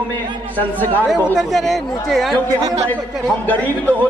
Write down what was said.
में संस्कार बहुत नीचे यार, क्योंकि हम गरीब तो।